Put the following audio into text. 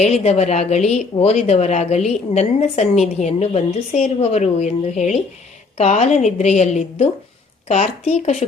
ಕೇಳಿದವರಾಗಲಿ ಓದಿದವರಾಗಲಿ ನನ್ನ ಸನ್ನಿಧಿಯನ್ನು ಬಂದು ಸೇರುವವರು ಎಂದು ಹೇಳಿ ಕಾಲನಿದ್ರೆಯಲ್ಲಿದ್ದು ಕಾರ್ತೀಕ.